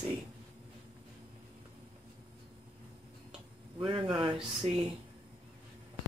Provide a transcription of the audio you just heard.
See. We're going to see.